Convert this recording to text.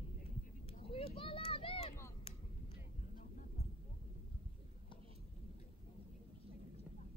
Goeie bal, Abid!